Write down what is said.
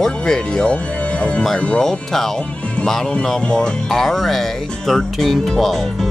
Short video of my Rotel model number RA1312.